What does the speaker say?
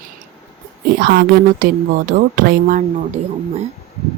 ಹಾಗೇನೂ ತಿನ್ಬೋದು. ಟ್ರೈ ಮಾಡಿ ನೋಡಿ ಒಮ್ಮೆ.